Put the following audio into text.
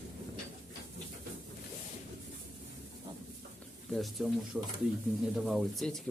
Теж цьому, що стоїть, не давали цицьки.